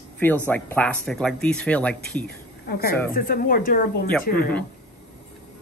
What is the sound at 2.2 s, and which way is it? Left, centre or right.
A woman's voice, left.